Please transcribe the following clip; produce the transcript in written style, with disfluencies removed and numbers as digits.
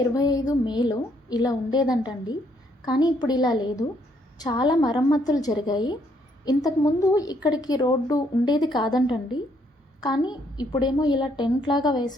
25 మేలో ఇలా ఉండేదంటండి. కానీ ఇప్పుడు ఇలా లేదు. చాలా మరమ్మతులు జరిగాయి. ఇంతకుముందు ఇక్కడికి రోడ్డు ఉండేది కాదంటండి. కానీ ఇప్పుడేమో ఇలా టెంట్ లాగా వేసి.